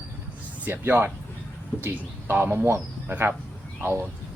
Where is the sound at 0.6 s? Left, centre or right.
Right.